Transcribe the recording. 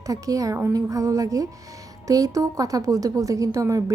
থাকে আর অনেক ভালো লাগে। তো এই তো কথা বলতে বলতে কিন্তু আমার।